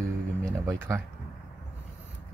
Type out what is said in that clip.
វាមានអ្វីខ្លះ។